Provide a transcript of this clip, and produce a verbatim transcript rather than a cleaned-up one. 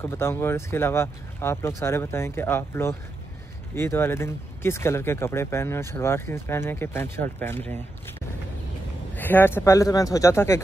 को बताऊंगा। और इसके अलावा आप लोग सारे बताएं कि आप लोग ईद वाले दिन किस कलर के कपड़े पहन रहे हैं और शलवार कमीज़ पहन रहे हैं कि पैंट शर्ट पहन रहे हैं। खैर से पहले तो मैंने सोचा था कि।